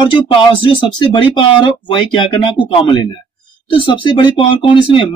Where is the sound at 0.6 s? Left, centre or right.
Centre.